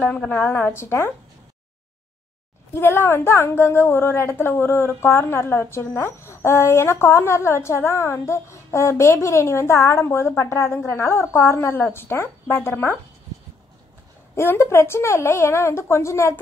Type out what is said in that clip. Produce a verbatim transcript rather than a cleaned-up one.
இருக்கிறனால நான் வச்சுட்டேன். இதெல்லாம் வந்து அங்கங்கே ஒரு ஒரு இடத்துல ஒரு ஒரு கார்னரில் வச்சுருந்தேன். ஏன்னா கார்னரில் வச்சாதான் வந்து பேபி ரெனி வந்து ஆடும்போது பற்றாதுங்கிறனால ஒரு கார்னரில் வச்சுட்டேன் பத்திரமா. இது வந்து பிரச்சனை இல்லை, ஏன்னா வந்து கொஞ்ச நேரத்தில்.